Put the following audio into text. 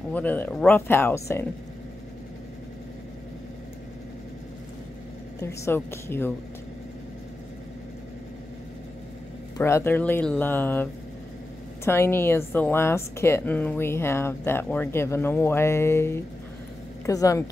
What are they? Roughhousing. They're so cute. Brotherly love. Tiny is the last kitten we have that we're giving away. Because I'm